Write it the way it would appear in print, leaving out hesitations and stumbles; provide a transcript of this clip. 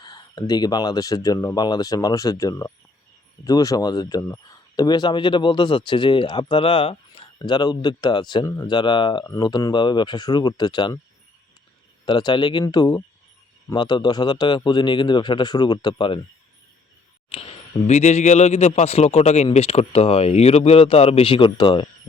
দিক বাংলাদেশের জন্য, বাংলাদেশের মানুষের জন্য, যুব সমাজের জন্য। তো বেশ, আমি যেটা বলতে চাচ্ছি যে আপনারা যারা উদ্যোক্তা আছেন, যারা নতুনভাবে ব্যবসা শুরু করতে চান, তারা চাইলে কিন্তু মাত্র 10,000 টাকা পুঁজি নিয়ে কিন্তু ব্যবসাটা শুরু করতে পারেন। বিদেশ গেলেও কিন্তু 5 লক্ষ টাকা ইনভেস্ট করতে হয়, ইউরোপ গেলেও তো আরও বেশি করতে হয়।